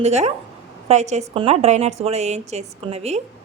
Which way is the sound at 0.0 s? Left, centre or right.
Right.